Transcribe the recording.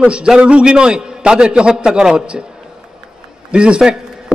যারা রোগী নয় তাদেরকে হত্যা করা হচ্ছে। This is fact.